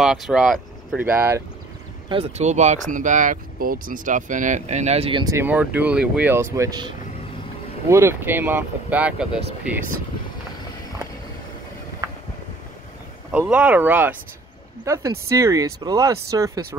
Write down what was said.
Box rot, pretty bad. Has a toolbox in the back, bolts and stuff in it, and as you can see, more dually wheels, which would have came off the back of this piece. A lot of rust. Nothing serious, but a lot of surface